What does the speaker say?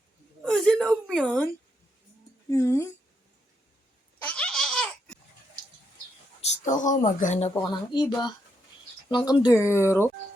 Ah, sa loob yan? Hmm? Gusto ko maghanap ako ng iba. Ng kaldero.